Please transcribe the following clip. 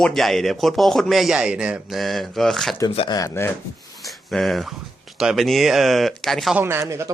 ตรใหญ่เนี่ยโคตรพ่อโคตรแม่ใหญ่นะครับนะก็ขัดจนสะอาดนะ นะต่อไปนี้การเข้าห้องน้ำเนี่ยก็ต้อง